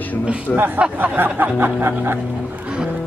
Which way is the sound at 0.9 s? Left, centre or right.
Right.